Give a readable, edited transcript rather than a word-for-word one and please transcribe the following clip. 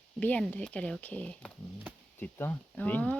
Ben tycker det är okej. Titta, อ๋อ fin.